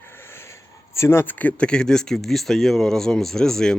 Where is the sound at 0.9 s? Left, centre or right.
Left; by 3.7 s centre.